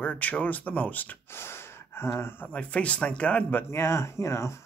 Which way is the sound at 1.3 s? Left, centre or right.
Left.